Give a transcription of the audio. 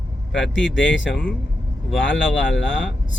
ప్రతి దేశం వాళ్ళ వాళ్ళ.